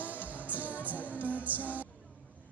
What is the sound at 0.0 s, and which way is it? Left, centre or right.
Music, right.